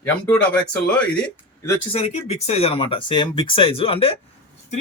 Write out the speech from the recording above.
M to XXL లో ఇది వచ్చేసరికి బిగ్ సైజ్ అనమాట. Same big size అంటే.